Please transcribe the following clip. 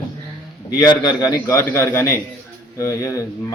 DR గారు కానీ guard గారు కానీ.